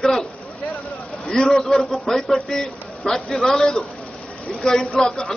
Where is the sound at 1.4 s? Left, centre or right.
Centre.